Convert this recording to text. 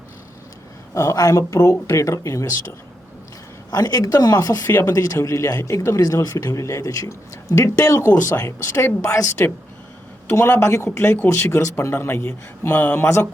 I am a pro trader investor. आणि एकदम माफक फी आपण त्याची ठेवलेली आहे, एकदम रिजनेबल फी ठेवलेली आहे त्याची. डिटेल कोर्स आहे, step by step. तुम्हाला बाकी कुठल्याही कोर्सची गरज पडणार नाही आहे. माझा.